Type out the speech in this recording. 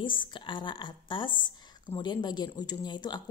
Ke arah atas, kemudian bagian ujungnya itu aku